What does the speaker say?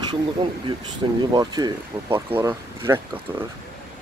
Yaşıllığın bir üstünlüyü var ki, bu parklara rəng qatır.